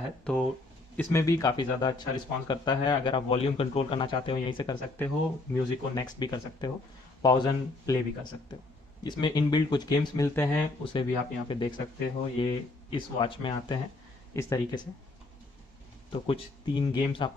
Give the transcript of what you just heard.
है, तो इसमें भी काफ़ी ज़्यादा अच्छा रिस्पॉन्स करता है। अगर आप वॉल्यूम कंट्रोल करना चाहते हो यहीं से कर सकते हो, म्यूज़िक को नेक्स्ट भी कर सकते हो, pause and play भी कर सकते हो। इसमें इनबिल्ट कुछ गेम्स मिलते हैं, उसे भी आप यहाँ पे देख सकते हो। ये इस वॉच में आते हैं इस तरीके से। तो कुछ 3 गेम्स आपको।